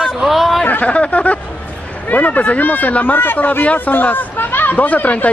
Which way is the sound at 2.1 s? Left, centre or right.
Left.